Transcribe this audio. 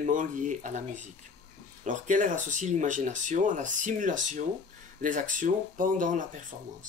Liés à la musique. Alors Keller associe l'imagination à la simulation des actions pendant la performance.